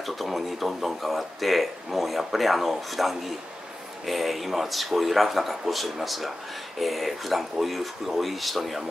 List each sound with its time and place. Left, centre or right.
0.0 s speech: centre